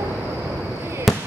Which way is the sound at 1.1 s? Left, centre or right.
Centre.